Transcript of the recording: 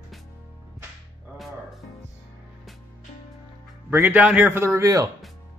All right. Bring it down here for the reveal.